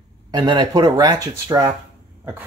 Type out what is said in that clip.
And then I put a ratchet strap across.